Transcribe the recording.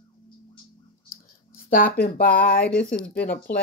Stopping by. This has been a pleasure.